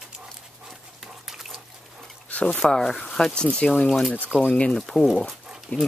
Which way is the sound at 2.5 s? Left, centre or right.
Centre.